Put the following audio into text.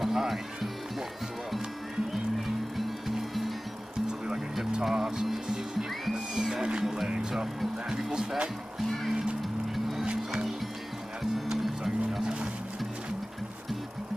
Behind, more of a throw. So it'll be like a hip toss, or just sweeping the leg. So he pulls back. Sorry, go outside.